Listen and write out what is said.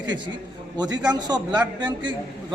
দেখেছি অধিকাংশ ব্লাড ব্যাংকে।